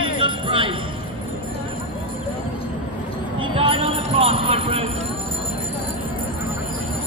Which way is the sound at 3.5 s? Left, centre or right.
Centre.